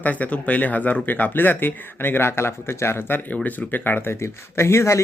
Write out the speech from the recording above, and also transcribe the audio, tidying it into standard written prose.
त्यातून पहिले 1000 रुपये कापले जाते आणि ग्राहकाला फक्त 4000 एवढेच रुपये काढता येतील. तर ही झाली.